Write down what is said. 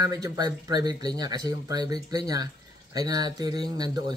Gamit yung private plane niya kasi yung private plane niya ay nanatiling nandoon.